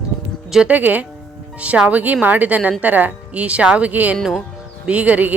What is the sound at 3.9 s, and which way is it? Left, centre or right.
Speech, right.